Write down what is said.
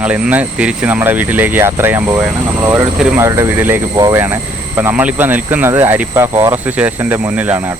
ഞങ്ങൾ ഇന്ന് തിരിച്ച് നമ്മുടെ വീട്ടിലേക്ക് യാത്ര ചെയ്യാൻ പോവുകയാണ്. നമ്മൾ ഓരോരുത്തരും അവരുടെ വീട്ടിലേക്ക് പോവുകയാണ്. അപ്പോൾ നമ്മളിപ്പോൾ നിൽക്കുന്നത് അരിപ്പ ഫോറസ്റ്റ് സ്റ്റേഷന്റെ മുന്നിലാണ് കേട്ടോ.